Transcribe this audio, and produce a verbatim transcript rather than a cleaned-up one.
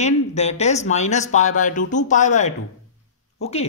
That is minus pi by two to pi by two. Okay.